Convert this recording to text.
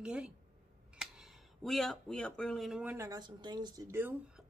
Gang. We up early in the morning. I got some things to do.